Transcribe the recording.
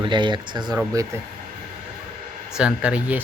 Як це зробити. Центр є.